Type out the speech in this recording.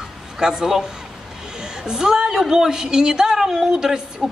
в козлов. Зла любовь и недаром мудрость у